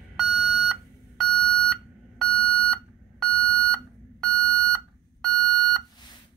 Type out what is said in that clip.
(no speech)